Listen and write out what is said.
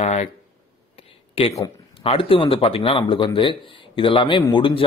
கேட்கும். அடுத்து வந்து பார்த்தீங்கன்னா நம்மளுக்கு வந்து இதெல்லாமே முடிஞ்ச